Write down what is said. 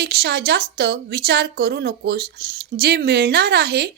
पेक्षा जास्त विचार करू नकोस. जे मिळणार आहे.